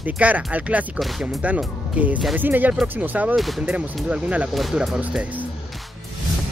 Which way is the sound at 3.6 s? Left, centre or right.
Right.